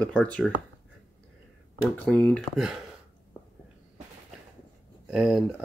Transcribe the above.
The parts weren't cleaned. And